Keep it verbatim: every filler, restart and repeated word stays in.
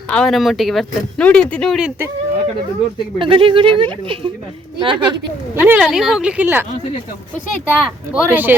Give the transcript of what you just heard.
ಅವ ನಮ್ಮೊಟ್ಟಿಗೆ ಬರ್ತಾನೆ. ನೋಡಿ ಅಂತೆ, ನೋಡಿ ಅಂತೆ. ಗುಡಿ ಗುಡಿ ಗುಡಿ. ಇಲ್ಲ ಇಲ್ಲ, ನೀವು ಹೋಗ್ಲಿಕ್ಕಿಲ್ಲ. ಖುಷಿ ಆಯ್ತಾ? ಬೋರ್? ಖುಷಿ.